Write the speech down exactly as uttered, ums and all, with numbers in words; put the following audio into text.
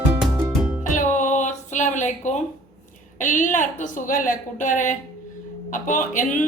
Hello, അസ്സലാമു അലൈക്കും. എല്ലാവർക്കും സുഖമല്ലേ കൂട്ടുകാരെ? അപ്പോൾ.